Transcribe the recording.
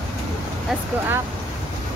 Let's go up.